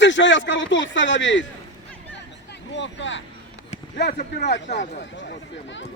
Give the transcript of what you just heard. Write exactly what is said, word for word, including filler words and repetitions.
Ты что я сказал, тут становись! Мяч отбирать надо. Вот.